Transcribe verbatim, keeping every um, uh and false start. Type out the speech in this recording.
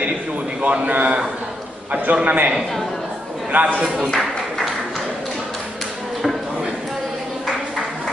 Rifiuti con aggiornamenti. Grazie a tutti.